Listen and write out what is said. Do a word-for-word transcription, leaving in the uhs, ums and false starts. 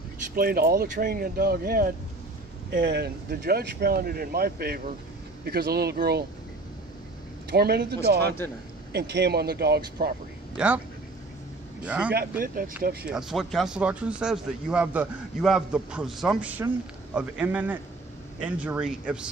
Explained all the training the dog had, and the judge found it in my favor because the little girl tormented the dog Was taunting her. And came on the dog's property. Yep. Yeah. She got bit, that stuff shit. That's what castle doctrine says, that you have the you have the presumption of imminent injury if